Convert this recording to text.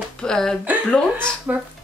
Blond, maar...